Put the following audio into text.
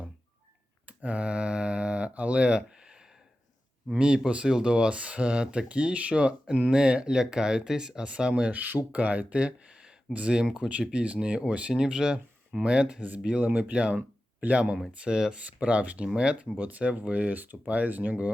Але мій посил до вас такий, що не лякайтесь, а саме шукайте взимку чи пізньої осені вже мед з білими плямами. Це справжній мед, бо це виступає з нього.